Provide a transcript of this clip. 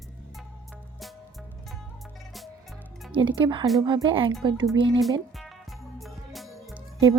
এটাকে ভালোভাবে একবার ডুবিয়ে নেবেন। এবার।